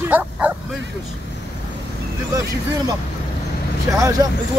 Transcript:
ما يمكنش. اللي بغا شي فيرما شي حاجة.